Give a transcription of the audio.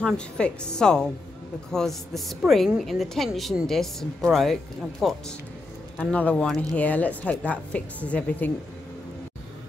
Time to fix Sol because the spring in the tension disc broke, and I've got another one here. Let's hope that fixes everything.